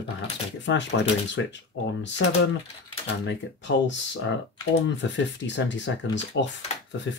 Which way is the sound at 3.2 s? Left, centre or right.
Left.